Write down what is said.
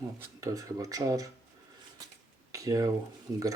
No, to jest chyba czar. Kieł,